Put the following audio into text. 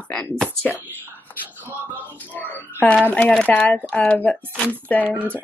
Muffins too. I got a bag of seasoned